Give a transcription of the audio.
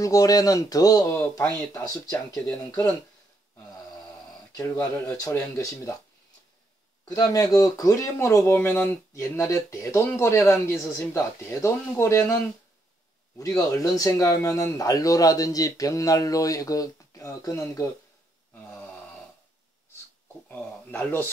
고래는 더 방이 따숩지 않게 되는 그런 결과를 초래한 것입니다. 그 다음에 그 그림으로 보면은 옛날에 대돈고래라는 게 있었습니다. 대돈고래는 우리가 얼른 생각하면은 난로라든지 벽난로, 그는 난로.